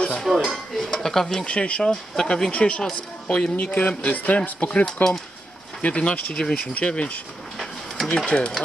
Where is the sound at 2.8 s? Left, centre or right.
Centre.